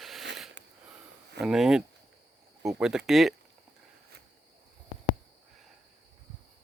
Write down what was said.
อันนี้ ปลูกไปตะกี้